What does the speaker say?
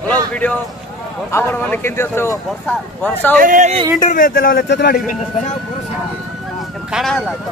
Vlog video. ଆପଣମାନେ କେମିତି ଅଛ? ବର୍ଷା ହଉଛି। ଇଣ୍ଟରଭ୍ୟୁ ଦେଲା ବେଲେ ଚଷମା ଟିକେ ପିନ୍ଧ। କାଣା ହେଲା?